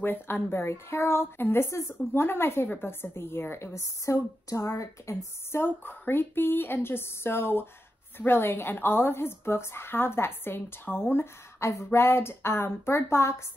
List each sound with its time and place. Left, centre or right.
0.0 s a woman's voice: left